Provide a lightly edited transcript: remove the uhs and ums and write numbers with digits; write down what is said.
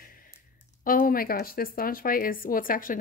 Oh my gosh, this Loungefly is, well, it's actually